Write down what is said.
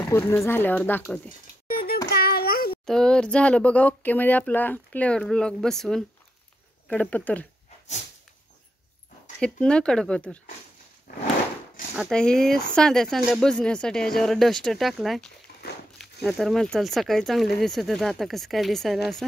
पूर्ण झाल्यावर दाखवते. तर झालं बघा ओके मध्ये आपला फ्लेवर ब्लॉक बसवून कडपतर हितनं कडपतर. आता ही सांध्या सांध्या बुजण्यासाठी ह्याच्यावर डस्ट टाकलाय, नाहीतर म्हणताल सकाळी चांगले दिसत होतं, आता कसं काय दिसायला असं.